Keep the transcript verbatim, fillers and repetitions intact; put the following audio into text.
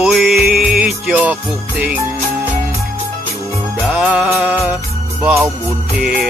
Cho cuộc tình dù đã bao muộn phiền.